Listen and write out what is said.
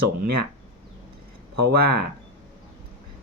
สงฆ์เนี่ย เพราะว่า